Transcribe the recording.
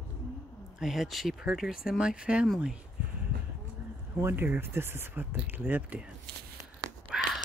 I had sheep herders in my family. I wonder if this is what they lived in. Wow.